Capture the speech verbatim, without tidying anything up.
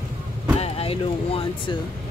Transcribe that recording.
I, I don't want to.